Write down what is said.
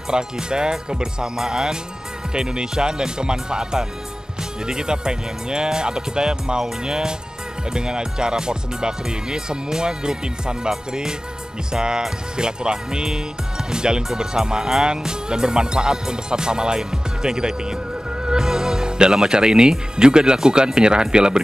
Mantra kita kebersamaan, keindonesiaan, dan kemanfaatan. Jadi kita pengennya atau kita maunya dengan acara Porseni Bakrie ini semua grup insan Bakrie bisa silaturahmi, menjalin kebersamaan, dan bermanfaat untuk satu sama lain. Itu yang kita ingin. Dalam acara ini juga dilakukan penyerahan piala.